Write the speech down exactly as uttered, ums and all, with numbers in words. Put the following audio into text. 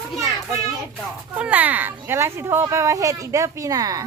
ปีหน้าบ่ได้เฮ็ดดอก คุณหลานกำลังสิโทรไปว่าเฮ็ดอีกเด้อปีหน้า